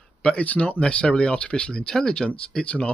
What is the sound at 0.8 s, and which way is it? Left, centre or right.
Speech, left.